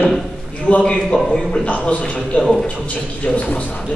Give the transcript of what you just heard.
유아교육과 보육을 나눠서 절대로 정책 기제로 삼아서는 안.